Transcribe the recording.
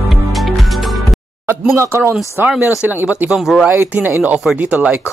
At mga ka-Ronstar, meron silang iba't ibang variety na in-offer dito like